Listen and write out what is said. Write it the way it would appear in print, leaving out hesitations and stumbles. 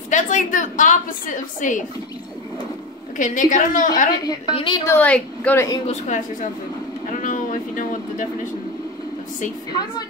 That's like the opposite of safe. Okay, Nick, I don't know. You need to like go to English class or something. I don't know if you know what the definition of safe is. How do I